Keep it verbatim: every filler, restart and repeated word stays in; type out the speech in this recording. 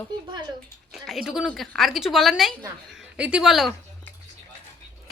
খুব ভালো। এটুকুন আর কিছু বলার নেই? ইতি বলো।